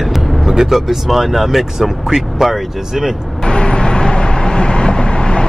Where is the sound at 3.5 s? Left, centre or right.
Left.